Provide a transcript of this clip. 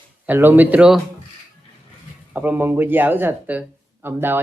Hello મિત્રો, આપણો મંગુજી આવ્યો છે આજ તો અમદાવાદ.